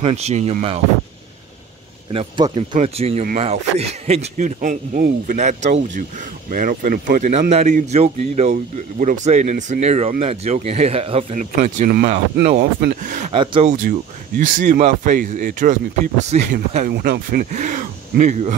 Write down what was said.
Punch you in your mouth. And I fucking punch you in your mouth and you don't move. And I told you, man, I'm finna punch you. And I'm not even joking, you know what I'm saying in the scenario. I'm not joking. I'm finna punch you in the mouth. No, I'm finna, I told you, you see my face, and trust me, people see my when I'm finna, nigga.